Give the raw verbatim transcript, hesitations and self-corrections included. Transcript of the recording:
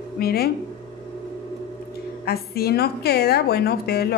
Miren, así nos queda. Bueno, ustedes lo